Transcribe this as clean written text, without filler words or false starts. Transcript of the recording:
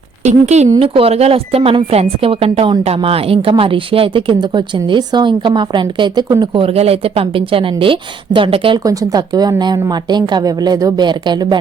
ఇంకా ఇన్ని కూరగాయలు వస్తే మనం ఫ్రెండ్స్కి ఇవ్వకుండా ఉంటామా? ఇంకా మా రిషి అయితే కిందకు వచ్చింది. సో ఇంకా మా ఫ్రెండ్కి అయితే కొన్ని కూరగాయలు అయితే పంపించానండి. దొండకాయలు కొంచెం తక్కువే ఉన్నాయన్నమాట, ఇంకా అవి ఇవ్వలేదు. బీరకాయలు,